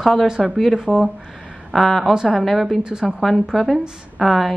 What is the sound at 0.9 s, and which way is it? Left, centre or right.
Speech, centre.